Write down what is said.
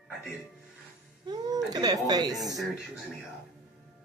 I did it. Look at that face. Things they're accusing me of.